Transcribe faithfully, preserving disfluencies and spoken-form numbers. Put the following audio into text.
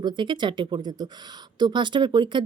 থেকে চারটে পর্যন্ত। তো ফার্স্ট হাফের পরীক্ষা।